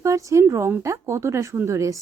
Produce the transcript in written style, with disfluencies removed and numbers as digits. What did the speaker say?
পারছেন রংটা কতটা সুন্দর এসেছে।